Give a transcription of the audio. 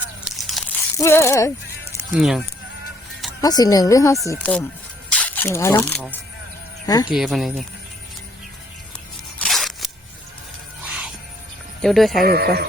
เว้ย อิหยัง เฮาสินึ่งหรือเฮาสิต้ม นึ่งเอาเนาะ ต้มเอา ฮะ โอเคปานนี้ เดี๋ยวด้วยถ่ายรูปก่อน